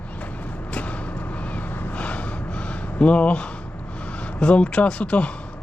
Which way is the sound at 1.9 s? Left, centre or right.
Left.